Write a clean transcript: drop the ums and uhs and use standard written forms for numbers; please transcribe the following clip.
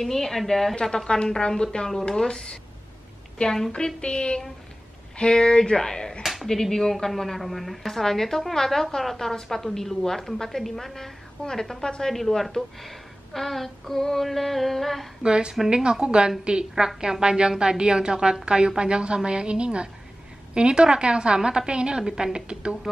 Ini ada catokan rambut yang lurus, yang keriting, hair dryer. Jadi bingung kan mau naruh mana. Masalahnya tuh aku nggak tahu kalau taruh sepatu di luar tempatnya di mana. Aku nggak ada tempat saya di luar tuh. Aku lelah. Guys, mending aku ganti rak yang panjang tadi yang coklat kayu panjang sama yang ini nggak? Ini tuh rak yang sama tapi yang ini lebih pendek gitu.